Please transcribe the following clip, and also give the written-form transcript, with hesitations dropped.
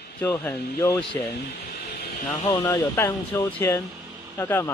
就很悠闲。然后呢，有荡秋千，要干嘛？